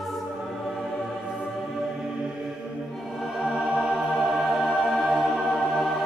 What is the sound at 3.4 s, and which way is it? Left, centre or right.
Music, centre.